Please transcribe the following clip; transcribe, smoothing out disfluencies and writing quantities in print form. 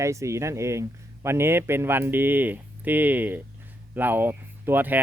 ศรีนั่นเอง วันนี้เป็นวันดีที่ เราตัวแท